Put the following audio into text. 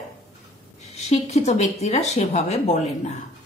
শিক্ষিত ব্যক্তিরা সেভাবে বলে না।